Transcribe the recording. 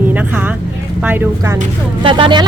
นะคะ ไปดูกัน แต่ตอนนี้